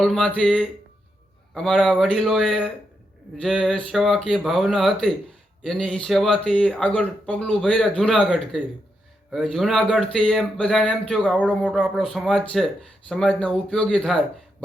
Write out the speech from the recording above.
માંથી અમારા વડીલોએ જે સેવાકીય ભાવના હતી એની સેવાથી આગળ પગલું ભર્યા જુનાગઢ કર્યું. હવે જુનાગઢથી એમ બધાને એમ થયું કે આવડો મોટો આપણો સમાજ છે, સમાજને ઉપયોગી થાય.